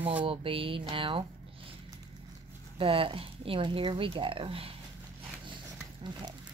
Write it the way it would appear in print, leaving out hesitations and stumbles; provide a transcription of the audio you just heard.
Will be now. But anyway, here we go. Okay.